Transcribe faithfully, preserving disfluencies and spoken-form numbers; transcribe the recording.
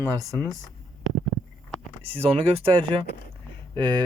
Anlarsınız. Size onu göstereceğim. Ee,